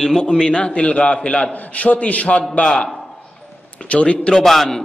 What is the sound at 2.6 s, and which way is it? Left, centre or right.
A man's voice, centre.